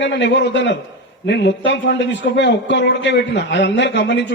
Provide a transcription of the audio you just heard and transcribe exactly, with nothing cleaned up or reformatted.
నన్ను ఎవరు వద్దన్నారు. నేను మొత్తం ఫండ్ తీసుకుపోయి ఒక్క రోడ్కే పెట్టిన. అది అందరు గమనించి.